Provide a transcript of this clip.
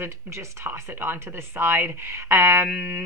Just toss it onto the side.